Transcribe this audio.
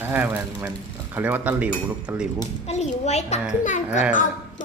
เหมือนเขาเรียกว่าตะหลิวลูกตะหลิว ตะหลิวไว้ตักขึ้นมาก็เอา